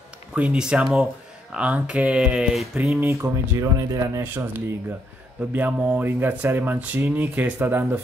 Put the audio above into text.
Quindi siamo anche i primi come girone della Nations League. Dobbiamo ringraziare Mancini che sta dando.